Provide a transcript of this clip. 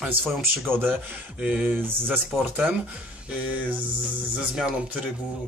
Swoją przygodę ze sportem, ze zmianą trybu.